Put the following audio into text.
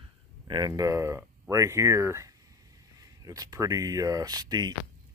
And right here, it's pretty steep.